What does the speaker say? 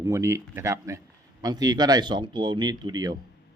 งวันนี้นะครับนะบางทีก็ได้สองตัวนี้ตัวเดียว